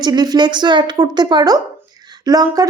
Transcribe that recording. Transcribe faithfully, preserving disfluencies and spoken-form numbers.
Chilli ফ্লেক্সও add করতে পারো। লঙ্কার।